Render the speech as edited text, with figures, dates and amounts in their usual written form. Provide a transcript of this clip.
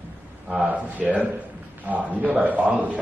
啊之前啊，一定把房子。